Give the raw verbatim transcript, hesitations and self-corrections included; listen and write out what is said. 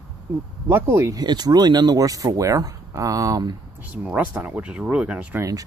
Luckily, it's really none the worse for wear. Um, there's some rust on it, which is really kind of strange.